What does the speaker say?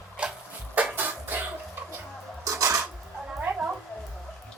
Ora.